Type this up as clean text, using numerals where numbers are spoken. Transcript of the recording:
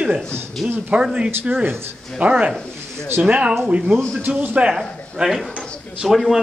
This is part of the experience. All right. So now we've moved the tools back, right? So what do you want?